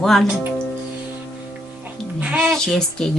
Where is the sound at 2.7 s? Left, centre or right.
Centre.